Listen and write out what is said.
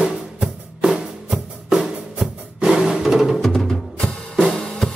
(no speech)